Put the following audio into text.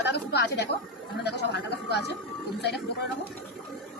হালকা ফুটো আছে দেখো, এখানে দেখো সব হালকা হালকা ফুটো আছে, তো দু সাইডে ফুটো করে নেবো।